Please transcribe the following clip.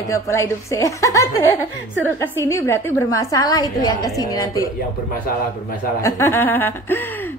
Jaga pola hidup sehat. Suruh ke sini berarti bermasalah itu yang ke sini nanti. Yang bermasalah bermasalah.